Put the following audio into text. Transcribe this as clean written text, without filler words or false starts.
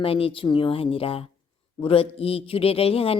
만이 중요하니라. 무릇 이 규례를 행하는